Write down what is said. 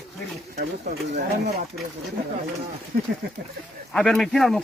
Aber mektin.